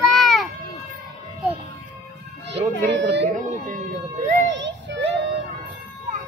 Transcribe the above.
जरूरत पड़ती है ना मुझे चेंज।